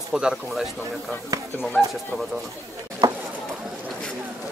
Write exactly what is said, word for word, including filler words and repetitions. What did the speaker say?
Gospodarką leśną, jaka w tym momencie jest prowadzona.